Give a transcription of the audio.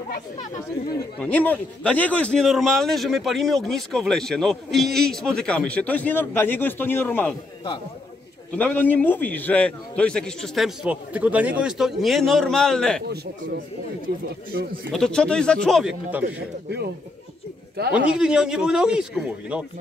No nie dla niego jest nienormalne, że my palimy ognisko w lesie, no i spotykamy się. To jest dla niego jest to nienormalne. Tak. To nawet on nie mówi, że to jest jakieś przestępstwo, tylko dla niego jest to nienormalne. No to co to jest za człowiek, pytam się. On nigdy nie był na ognisku, mówi. No.